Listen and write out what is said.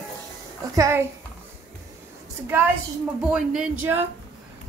Okay. So guys, this is my boy Ninja.